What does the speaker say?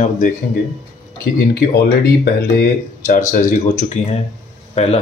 आप देखेंगे कि इनकी ऑलरेडी पहले 4 सर्जरी हो चुकी हैं। पहला।